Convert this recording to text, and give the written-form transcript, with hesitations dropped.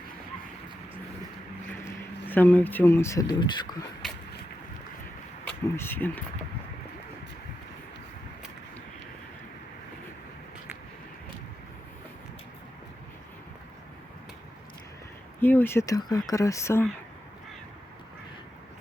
Саме в цьому садочку. Ось він. І ось така краса.